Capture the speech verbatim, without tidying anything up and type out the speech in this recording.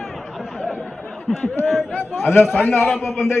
ಅಲ್ಲ, ಸಣ್ಣ ಆರೋಪ ಬಂದ.